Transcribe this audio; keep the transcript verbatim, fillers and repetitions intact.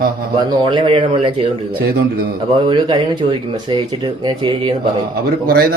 അപ്പൊ അന്ന് ഓൺലൈൻ വഴിയാണ് നമ്മളെല്ലാം ചെയ്തുകൊണ്ടിരുന്നത്. ചെയ്തോണ്ടിരുന്നത്. അപ്പോൾ ഓരോ കാര്യങ്ങൾ ചോദിക്കും, മെസ്സേജ് അയച്ചിട്ട് ഇങ്ങനെ ചെയ്ത് ചെയ്യുമെന്ന് പറയും. അവർ പറയുന്ന.